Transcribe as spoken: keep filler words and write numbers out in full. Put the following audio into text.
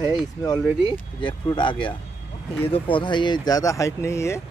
है, इसमें already jackfruit आ गया। ये जो पौधा ये ज़्यादा हाइट नहीं है।